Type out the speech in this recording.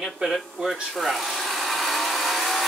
It, but it works for us.